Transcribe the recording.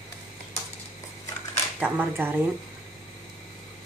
تاع مارغرين.